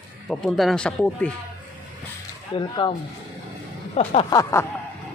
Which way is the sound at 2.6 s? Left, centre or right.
Centre.